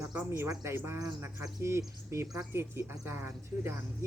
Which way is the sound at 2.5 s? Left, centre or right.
Right.